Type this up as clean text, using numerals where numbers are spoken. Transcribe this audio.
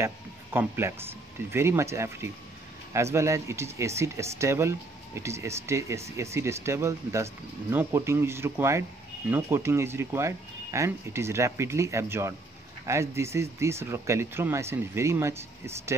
Complex. It is very much active, as well as it is acid stable. It is acid stable, thus no coating is required, no coating is required, and it is rapidly absorbed. As this clarithromycin is very much stable.